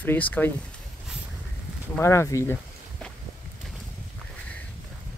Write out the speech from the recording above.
Fresca aí. Que maravilha.